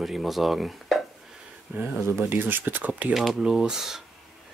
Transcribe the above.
Würde ich mal sagen. Ne, also bei diesen Spitzkopf-Diablos.